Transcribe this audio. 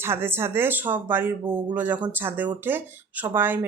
ছাদে ছাদে সব বাড়ির বউগুলো যখন ছাদে ওঠে সবাই।